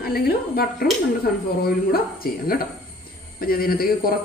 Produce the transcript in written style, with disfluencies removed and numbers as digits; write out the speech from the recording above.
അല്ലെങ്കിൽ ബട്ടറും നമ്മുടെ സൺഫ്ലവർ ഓയിലും കൂടെ ചെയ്യാം കേട്ടോ. അപ്പം ഞാൻ ഇതിനകത്തേക്ക് കുറച്ച്